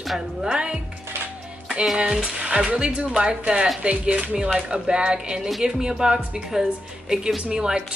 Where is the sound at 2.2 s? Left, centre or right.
Centre.